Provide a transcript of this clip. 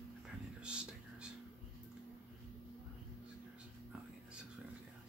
Apparently there's stickers. Stickers. Oh yeah, yeah.